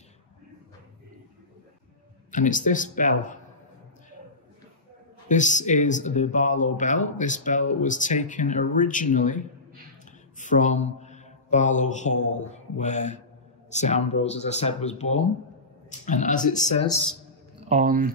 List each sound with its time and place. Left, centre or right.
2.3 s speech: left
5.3 s speech: left
10.4 s a man's voice: left
17.6 s speech: right